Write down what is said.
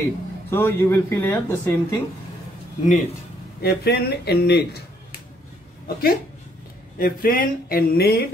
So you will feel here the same thing, need. A friend in need. Okay, a friend in need.